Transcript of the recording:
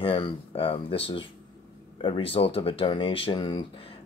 Him. This is a result of a donation.